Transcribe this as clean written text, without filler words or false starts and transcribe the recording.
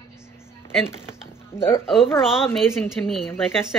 And they're overall amazing to me. Like I said,